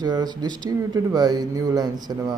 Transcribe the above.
Distributed by New Line Cinema.